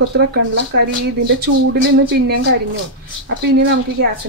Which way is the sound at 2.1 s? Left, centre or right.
Right.